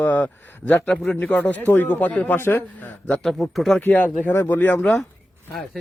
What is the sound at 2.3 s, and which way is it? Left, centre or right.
Speech, left.